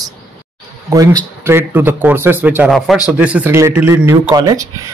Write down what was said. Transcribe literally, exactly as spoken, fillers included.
Going straight to the courses which are offered. So this is relatively new college.